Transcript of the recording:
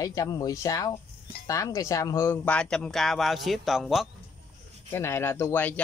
716, 8 cây sam hương, 300k bao ship toàn quốc. Cái này là tôi quay cho.